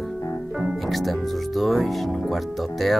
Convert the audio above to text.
em que estamos os dois num quarto de hotel.